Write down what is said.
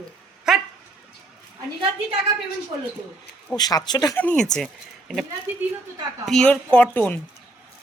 হাট। আর নীলাদ্রি টাকা পেমেন্ট করলো তো। ও 700 টাকা নিয়েছে। এটা নীলাদ্রি দিল তো টাকা। Pure cotton.